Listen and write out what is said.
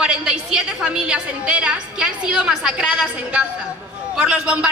47 familias enteras que han sido masacradas en Gaza por los bombardeos.